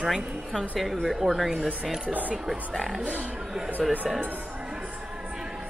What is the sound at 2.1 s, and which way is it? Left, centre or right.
Speech, right.